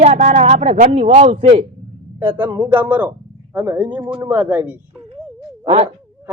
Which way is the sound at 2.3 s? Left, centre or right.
Centre.